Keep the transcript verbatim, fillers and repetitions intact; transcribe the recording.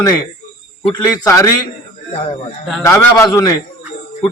कुठली चारी डाव्या बाजूने.